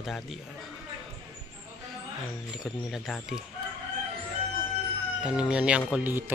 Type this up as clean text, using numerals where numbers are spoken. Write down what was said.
Daddy. Oh. Ang likod nila daddy. Tanim yan ni Uncle Lito.